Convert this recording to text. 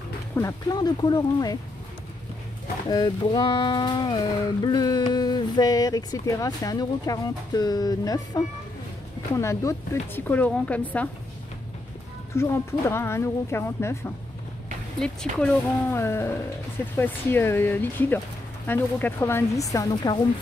On a plein de colorants, ouais. Brun, bleu, vert, etc. C'est 1,49 €. Donc on a d'autres petits colorants comme ça. Toujours en poudre, hein, 1,49 €. Les petits colorants, cette fois-ci liquides, 1,90 €, hein, donc arôme.